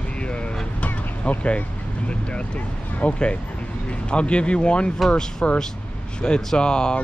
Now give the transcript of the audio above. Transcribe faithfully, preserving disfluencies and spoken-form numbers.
The uh, Okay. And the death of. Okay. I'll give you one verse first. It's uh.